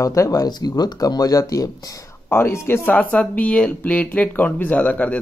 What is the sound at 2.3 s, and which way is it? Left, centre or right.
Speech, left.